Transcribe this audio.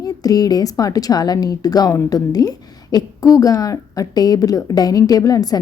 3 days పాటు చాలా నీట్గా ఉంటుంది. ఎక్కువగా table, dining table and.